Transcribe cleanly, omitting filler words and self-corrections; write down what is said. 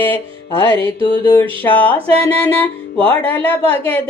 ಅರಿತು ದುಶ್ಶಾಸನನ ಒಡಲ ಬಗೆದ.